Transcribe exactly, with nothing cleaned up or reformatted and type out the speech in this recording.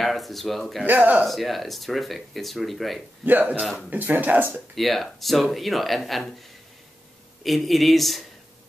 Gareth as well. Gareth Yeah. Evans. Yeah, it's terrific. It's really great. Yeah, it's, Um, it's fantastic. Yeah. So, you know, and, and it, it is...